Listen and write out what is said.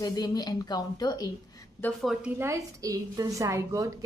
Where they may encounter egg. The fertilized egg, the zygote,